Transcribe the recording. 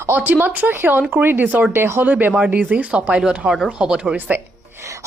অতিমাত্ৰা সেৱন কৰি নিজৰ দেহলৈ বেমাৰ নিজেই চপাই লোৱা ধৰণৰ হ'ব ধৰিছে।